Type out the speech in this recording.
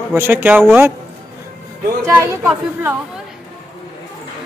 वर्षा, क्या हुआ? चाय या कॉफी पिलाओ।